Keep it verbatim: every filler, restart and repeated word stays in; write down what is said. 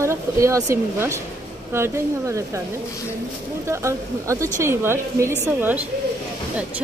Arap Yasemin var. Gardenya var efendim. Burada ada çayı var. Melisa var. Evet.